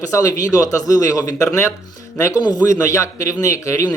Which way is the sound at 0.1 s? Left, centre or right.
Left.